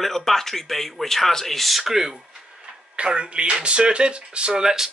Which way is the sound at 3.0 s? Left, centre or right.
Right.